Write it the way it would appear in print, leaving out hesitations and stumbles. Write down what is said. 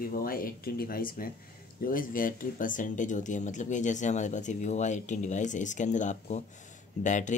Vivo Y18 device में जो इस बैटरी परसेंटेज होती है, मतलब कि जैसे हमारे पास ये Vivo Y18 device है, इसके अंदर आपको बैटरी।